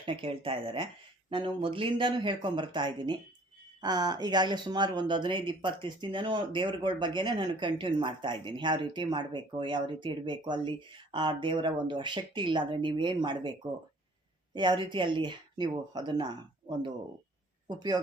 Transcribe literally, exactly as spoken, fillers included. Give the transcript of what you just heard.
ಪ್ರಶ್ನೆ ಕೇಳ್ತಾ ಇದ್ದಾರೆ. ನಾನು ಮೊದಲಿಂದನೂ ಹೇಳ್ಕೊಂಬರ್ತಾ ಇದ್ದೀನಿ. ಈಗಾಗಲೇ ಸುಮಾರು ಒಂದು ಹದಿನೈದು ಇಪ್ಪತ್ತು ದಿವಸದಿಂದನೂ ದೇವ್ರುಗಳ ಬಗ್ಗೆನೇ ನಾನು ಕಂಟಿನ್ಯೂ ಮಾಡ್ತಾ ಇದ್ದೀನಿ. ಯಾವ ರೀತಿ ಮಾಡಬೇಕು, ಯಾವ ರೀತಿ ಇಡಬೇಕು, ಅಲ್ಲಿ ಆ ದೇವರ ಒಂದು ಶಕ್ತಿ ಇಲ್ಲ ಅಂದರೆ ನೀವೇನು ಮಾಡಬೇಕು, ಯಾವ ರೀತಿ ಅಲ್ಲಿ ನೀವು ಅದನ್ನು ಒಂದು ಉಪಯೋಗ.